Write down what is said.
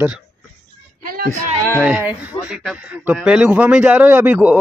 तो पहली गुफा में ही जा रहे हो या अभी?